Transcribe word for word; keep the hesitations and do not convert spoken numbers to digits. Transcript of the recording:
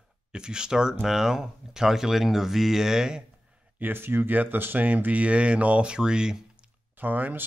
If you start now calculating the V A, if you get the same V A in all three times,